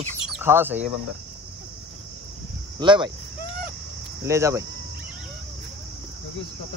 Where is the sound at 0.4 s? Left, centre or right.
Centre.